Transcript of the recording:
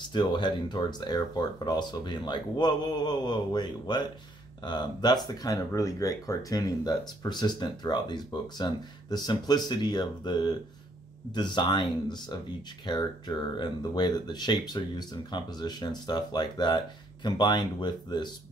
Still heading towards the airport, but also being like, whoa, whoa, whoa, whoa, wait, what? That's the kind of really great cartooning that's persistent throughout these books, and the simplicity of the designs of each character and the way that the shapes are used in composition and stuff like that, combined with this